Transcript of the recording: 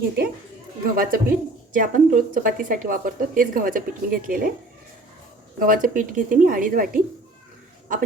घेते गव्हाचं पीठ, जे आपण रोज चपातीसाठी वापरतो तेच गव्हाचं पीठ मी घेतलेलं आहे. गव्हाचं पीठ घेते मी 2.5 वाटी. आपण.